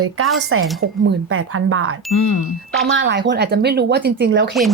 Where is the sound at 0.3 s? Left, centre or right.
Right.